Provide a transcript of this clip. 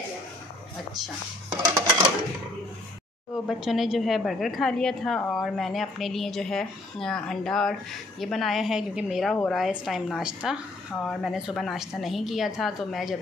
अच्छा, तो बच्चों ने जो है बर्गर खा लिया था और मैंने अपने लिए जो है अंडा और ये बनाया है, क्योंकि मेरा हो रहा है इस टाइम नाश्ता और मैंने सुबह नाश्ता नहीं किया था। तो मैं जब